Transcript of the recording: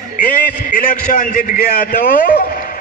इस इलेक्शन जीत गया तो।